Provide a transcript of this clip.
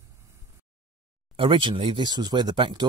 Originally, this was where the back door